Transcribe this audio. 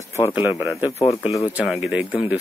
Four colour ಬರುತ್ತೆ. Four colour ಚೆನ್ನಾಗಿದೆ, ಎಕ್ದಮ್.